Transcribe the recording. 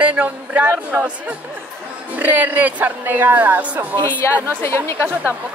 Renombrarnos. Re charnegadas somos. Y ya, no sé, yo en mi caso tampoco.